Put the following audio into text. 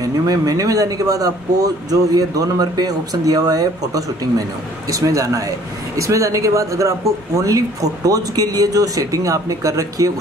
Menu में जाने के बाद आपको जो ये 2 नंबर पे ऑप्शन दिया हुआ है photo shooting menu, इसमें जाना है। इसमें जाने के बाद अगर आपको ओनली फोटोज के लिए जो सेटिंग आपने कर रखी है।